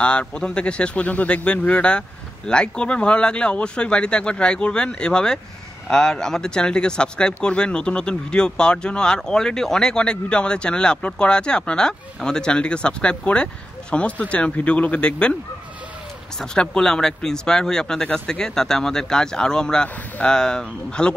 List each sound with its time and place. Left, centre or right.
0.0 s speech: centre
16.3 s speech: centre